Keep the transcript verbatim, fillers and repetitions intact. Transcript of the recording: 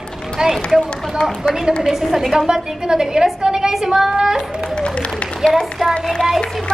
はい、今日もこのごにんのフレッシュさで頑張っていくのでよろしくお願いします。よろしくお願いします。